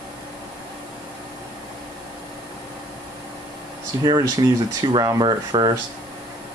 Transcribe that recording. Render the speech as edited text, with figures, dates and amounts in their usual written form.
So here we're just going to use a 2 round burr at first.